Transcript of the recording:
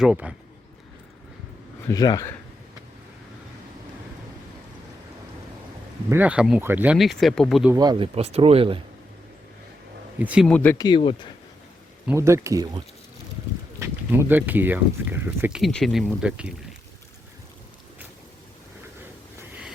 Жопа. Жах. Бляха-муха, для них це побудували, построїли. І ці мудаки, от, мудаки, от. Мудаки, я вам скажу. Це кінчені мудаки, блін.